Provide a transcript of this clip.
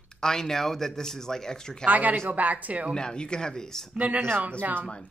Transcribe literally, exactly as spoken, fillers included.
I know that this is like extra calories. I gotta go back to. No, you can have these. No, no, this, no, this no. One's mine.